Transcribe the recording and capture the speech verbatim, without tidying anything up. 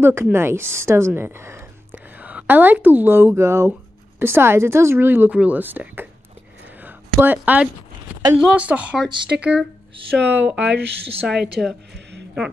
Look nice, doesn't it? I like the logo. Besides, it does really look realistic. But I, I lost a heart sticker, so I just decided to not.